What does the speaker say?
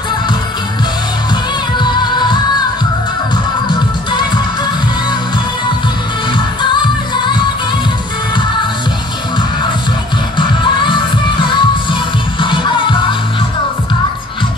더 크게 make it love. 날 자꾸 흔들어 흔들어 놀라게 흔들어. Shake it, oh shake it. 밤새도록 shake it baby. 하고 스마트하게.